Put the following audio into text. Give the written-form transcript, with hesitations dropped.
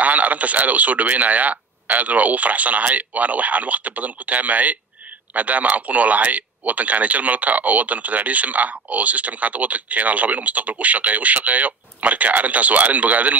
Ahaan arrintaas aada usoo dhaweynayaa, aadna waa ugu faraxsanahay, waana wax aan waqti badan ku taamayay, maadaama aan ku noolahay waddankani Jarmalka oo waddan federalism ah oo systemka hadda waddankeena la rabo inuu mustaqbalka u shaqeeyo. Marka arrintaas waa arrin bogaadin.